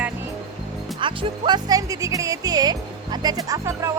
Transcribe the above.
आणि Akshu first time दीदीकडे येते आणि त्याच्यात असा प्रवास.